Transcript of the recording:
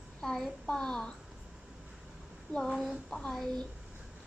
ใช้ปาก ลงไป